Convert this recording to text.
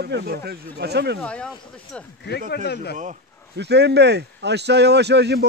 Açamıyor musun? Ayağım sıkıştı. Kürek ver derler. Hüseyin Bey aşağı yavaş yavaş in.